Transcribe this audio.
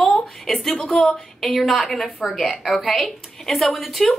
It's duplicable, and you're not gonna forget, okay? And so when the two